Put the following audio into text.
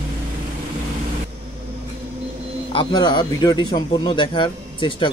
আপনারা ভিডিওটি সম্পূর্ণ দেখার চেষ্টা।